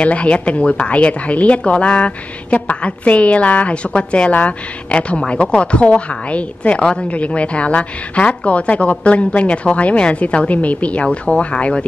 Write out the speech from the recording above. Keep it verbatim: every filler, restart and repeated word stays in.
咧係一定會擺嘅，就係呢一個啦，一把遮啦，係縮骨遮啦，誒同埋嗰個拖鞋，即係我一陣再影俾你睇下啦，係一個即係嗰個 bling bling 嘅拖鞋，因為有陣時酒店未必有拖鞋嗰啲。